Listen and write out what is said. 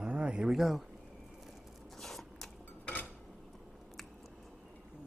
All right, here we go.